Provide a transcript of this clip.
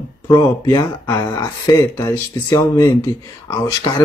Própria afeta especialmente aos.